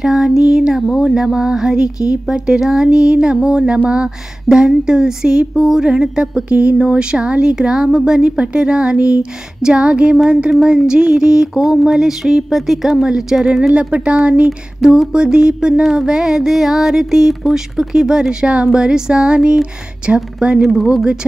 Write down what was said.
रानी नमो नमः, हरि की पटरानी नमो नमः। धन तुलसी पूरण तप की नो शालिग्राम बनि पटरानी। जागे मंत्र मंजीरी कोमल श्रीपति कमल चरण लपटानी। धूप दीप न वैद आरती पुष्प की वर्षा बरसानी। 56 भोग।